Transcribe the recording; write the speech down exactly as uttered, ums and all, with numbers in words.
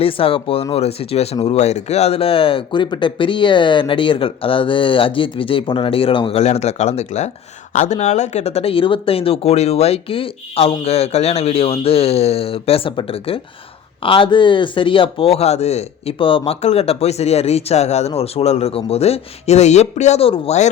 Release ஆக போகுதுன்னு ஒரு சுச்சுவேஷன் உருவாயிருக்கு. அதில் குறிப்பிட்ட பெரிய நடிகர்கள், அதாவது அஜித், விஜய் போன்ற நடிகர்கள் அவங்க கல்யாணத்தில் கலந்துக்கல. அதனால கிட்டத்தட்ட இருபத்தைந்து கோடி ரூபாய்க்கு அவங்க கல்யாண வீடியோ வந்து பேசப்பட்டிருக்கு. அது சரியாக போகாது, இப்போ மக்கள்கிட்ட போய் சரியாக ரீச் ஆகாதுன்னு ஒரு சூழல் இருக்கும்போது இதை எப்படியாவது ஒரு வைரல்.